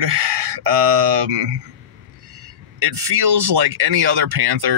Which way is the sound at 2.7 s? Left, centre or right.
Right.